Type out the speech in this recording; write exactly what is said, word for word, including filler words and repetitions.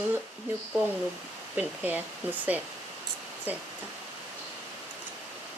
นิ้วโป้งหนูเป็นแผลหนูแสบ แสบจ้ะ